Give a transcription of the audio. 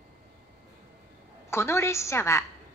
この列車は。